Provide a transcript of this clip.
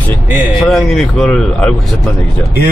예. 사장님이 그거를 알고 계셨다는 얘기죠? 예.